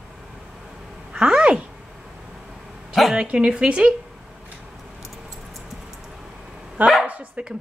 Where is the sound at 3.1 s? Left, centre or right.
Centre.